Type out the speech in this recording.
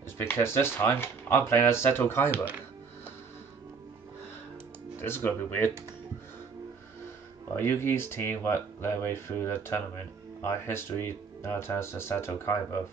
It's because this time I'm playing as Seto Kaiba. This is gonna be weird. While Yugi's team worked their way through the tournament, our history now turns to Seto Kaiba.